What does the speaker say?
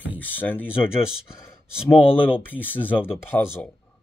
Piece. And these are just small little pieces of the puzzle.